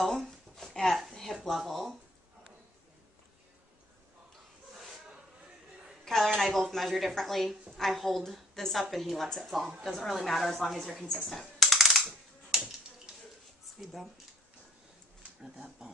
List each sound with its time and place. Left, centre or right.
0.0 s a sound: centre
6.0 s a sound: centre
7.7 s a woman's voice: centre
11.2 s coin: centre
12.1 s finger snapping: centre
15.4 s speech: centre